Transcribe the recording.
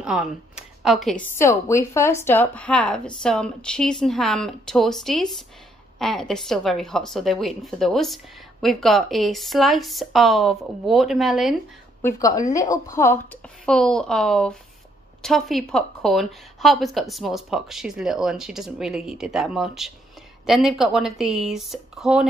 On. Okay, so we first up have some cheese and ham toasties. They're still very hot, so they're waiting for those. We've got a slice of watermelon. We've got a little pot full of toffee popcorn. Harper's got the smallest pot because she's little and she doesn't really eat it that much. Then they've got one of these corn.